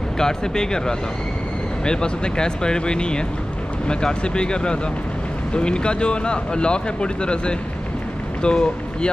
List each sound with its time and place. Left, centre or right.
0.2 s speech: centre